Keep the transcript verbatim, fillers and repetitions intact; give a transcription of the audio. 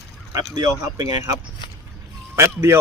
แป๊บเดียวครับเป็นไงครับ แป๊บเดียว